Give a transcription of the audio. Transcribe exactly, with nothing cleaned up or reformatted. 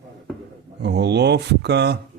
Головка.